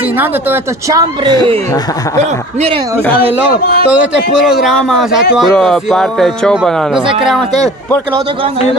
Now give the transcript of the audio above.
Cocinando todo estos chambres. Pero miren, o sea, todo esto es puro drama, o sea, puro parte de show, banano. No se crean ustedes, porque los otros cuando